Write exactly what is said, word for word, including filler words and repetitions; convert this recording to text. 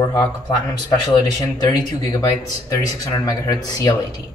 Warhawk Platinum Special Edition, thirty-two gigabytes, thirty-six hundred megahertz C L eighty.